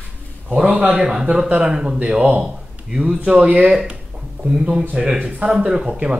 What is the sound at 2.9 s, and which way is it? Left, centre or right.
Speech, centre.